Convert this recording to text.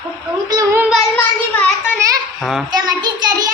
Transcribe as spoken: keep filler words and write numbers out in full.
હું પેલું મોબાઈલમાં હતો ને, હા. તેમાં ટીચર.